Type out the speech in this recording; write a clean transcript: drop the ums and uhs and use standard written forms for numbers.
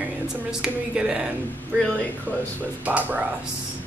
I'm just gonna be getting really close with Bob Ross.